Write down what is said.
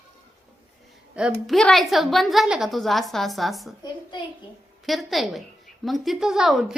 फिरायचं बंद झालं का तुझं? असं असं असं. फिरतय की. फिरतय वय, मग तिथं जाऊन.